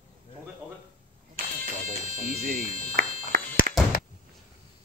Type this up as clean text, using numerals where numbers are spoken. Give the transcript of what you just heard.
Hold it, hold it. Easy.